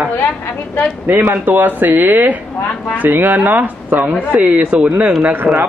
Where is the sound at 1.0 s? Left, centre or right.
Right.